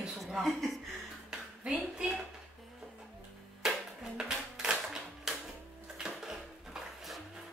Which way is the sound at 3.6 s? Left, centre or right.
Centre.